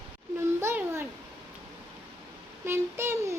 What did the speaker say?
Number 1, ಮೆಂತೆ.